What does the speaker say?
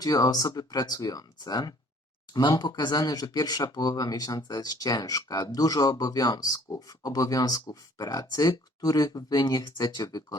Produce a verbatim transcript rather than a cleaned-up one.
O osoby pracujące, mam pokazane, że pierwsza połowa miesiąca jest ciężka, dużo obowiązków, obowiązków w pracy, których wy nie chcecie wykonywać.